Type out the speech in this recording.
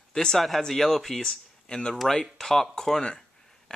This side has a yellow piece in the right top corner.